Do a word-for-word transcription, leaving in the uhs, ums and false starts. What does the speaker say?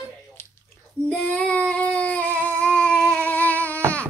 No.